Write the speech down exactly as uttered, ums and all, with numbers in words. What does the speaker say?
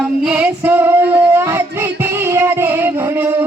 యేసు అద్వితీయ దేవుడు.